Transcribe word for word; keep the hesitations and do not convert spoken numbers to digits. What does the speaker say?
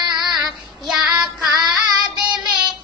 या ख्वाब में।